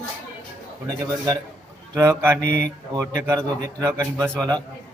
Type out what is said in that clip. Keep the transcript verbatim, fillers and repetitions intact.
कोणाच्या बस गाडी ट्रक आणि ओव्हरटेक करत होते, ट्रक आणि बसवाला.